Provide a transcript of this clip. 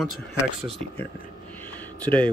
To access the internet. Today.